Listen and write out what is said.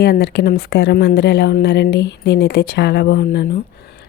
అందరికీ నమస్కారం. అందరూ ఎలా ఉన్నారండి? నేనైతే చాలా బాగున్నాను.